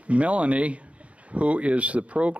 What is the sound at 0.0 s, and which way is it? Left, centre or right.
Speech, right.